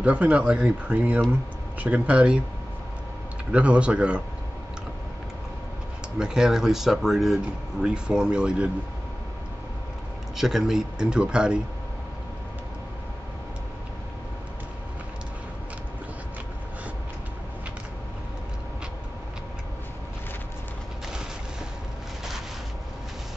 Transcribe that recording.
Definitely not like any premium chicken patty. It definitely looks like a mechanically separated, reformulated chicken meat into a patty.